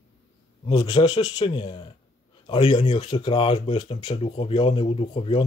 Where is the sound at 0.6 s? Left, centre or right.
Centre.